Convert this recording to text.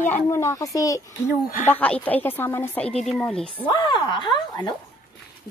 Hayaan mo na kasi Kinuha. Baka ito ay kasama na sa ididemolish. Wow! Ano?